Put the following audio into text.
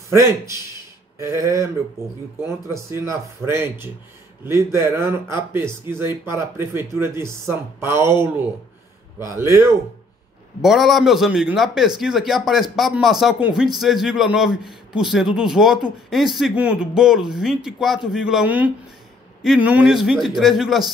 Frente. É, meu povo, encontra-se na frente, liderando a pesquisa aí para a Prefeitura de São Paulo. Valeu! Bora lá, meus amigos. Na pesquisa aqui aparece Pablo Marçal com 26,9% dos votos. Em segundo, Boulos 24,1% e Nunes 23,7%.